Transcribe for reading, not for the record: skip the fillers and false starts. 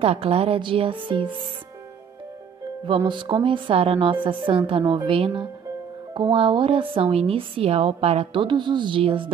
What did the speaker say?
Clara de Assis. Vamos começar a nossa Santa Novena com a oração inicial para todos os dias.